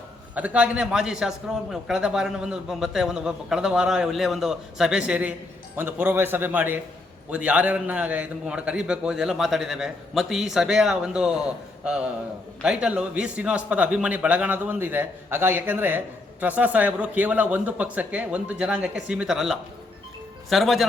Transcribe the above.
ಅದಕ್ಕಾಗಿಯೇ ಮಾಜಿ ಶಾಸಕರು ಕಳೆದ ವಾರ ಒಂದು ಮತ್ತೆ ಒಂದು ಕಳೆದ ವಾರ ಇಲ್ಲೇ ಒಂದು ಸಭೆ ಸೇರಿ ಒಂದು ಪೂರ್ವಭಾವಿ ಸಭೆ ಮಾಡಿ ಒಂದು ಯಾರ್ಯಾರನ್ನ ಇದು ಮಾಡಿ ಕರೀಬೇಕು ಇದೆಲ್ಲ ಮಾತಾಡಿದ್ದೇವೆ. ಮತ್ತು ಈ ಸಭೆಯ ಒಂದು ಟೈಟಲ್ಲು ವಿ ಶ್ರೀನಿವಾಸ ಪದ ಅಭಿಮಾನಿ ಬಳಗ ಅನ್ನೋದು ಒಂದು ಇದೆ. ಹಾಗಾಗಿ ಯಾಕೆಂದರೆ ಪ್ರಸಾದ್ ಸಾಹೇಬರು ಕೇವಲ ಒಂದು ಪಕ್ಷಕ್ಕೆ, ಒಂದು ಜನಾಂಗಕ್ಕೆ ಸೀಮಿತರಲ್ಲ, ಸರ್ವಜನ.